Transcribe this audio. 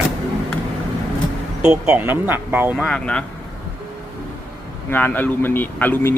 ตัวกล่องน้ำหนักเบามากนะ งานอลูมิเนี